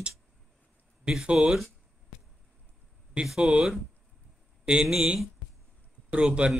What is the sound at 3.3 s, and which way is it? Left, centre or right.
Speech, centre.